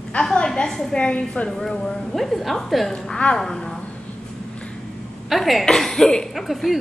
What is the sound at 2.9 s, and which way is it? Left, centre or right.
Speech, centre.